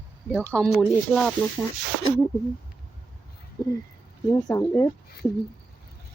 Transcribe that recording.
เดี๋ยวขอหมุนอีกรอบนะคะ หนึ่ง สอง อึ๊บ